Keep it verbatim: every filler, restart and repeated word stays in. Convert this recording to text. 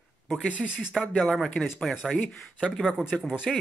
Porque se esse estado de alarma aqui na Espanha sair, sabe o que vai acontecer com vocês?